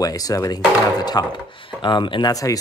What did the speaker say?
Way, so that way they can come out the top. And that's how you